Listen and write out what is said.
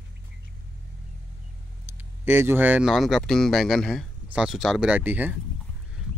ये जो है नॉन ग्राफ्टिंग बैंगन है, 704 वैरायटी है।